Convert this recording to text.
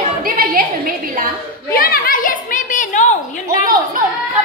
Di ba yes or maybe lang? Yun na nga, yes, maybe, no. Yun lang. Oh, no.